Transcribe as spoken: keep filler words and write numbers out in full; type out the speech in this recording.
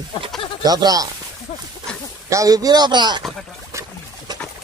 Gaprak. K W piro, Prak?